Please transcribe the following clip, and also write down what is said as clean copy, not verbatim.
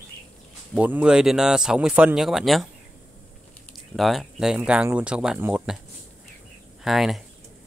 40 đến 60 phân nhé các bạn nhé. Đấy, đây em gang luôn cho các bạn một này, hai này.